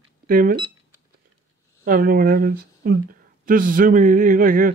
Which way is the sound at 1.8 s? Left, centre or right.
Right.